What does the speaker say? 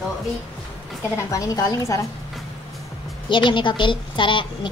तो अभी इसके अंदर हम पानी निकाल लेंगे सारा। ये भी हमने कॉकटेल सारा।